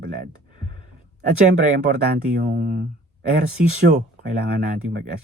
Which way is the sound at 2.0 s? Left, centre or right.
Right.